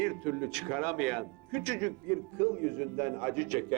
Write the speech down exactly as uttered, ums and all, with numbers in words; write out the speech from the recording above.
Bir türlü çıkaramayan, küçücük bir kıl yüzünden acı çeken.